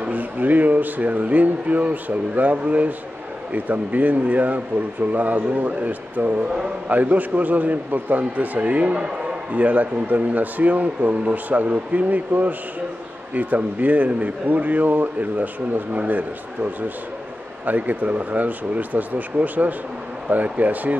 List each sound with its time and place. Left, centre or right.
0.0 s a man's voice: right
17.6 s a man's voice: right